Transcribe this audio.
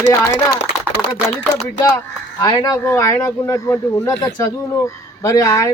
మరి ఆయన ఒక దళిత బిడ్డ, ఆయనకున్నటువంటి ఉన్నత చదువును మరి ఆయన.